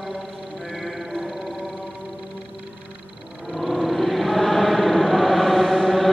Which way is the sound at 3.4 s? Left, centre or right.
Centre.